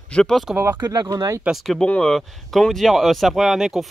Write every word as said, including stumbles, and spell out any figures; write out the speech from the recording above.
Je pense qu'on va voir que de la grenaille parce que bon, euh, comment vous dire, euh, c'est la première année qu'on fait.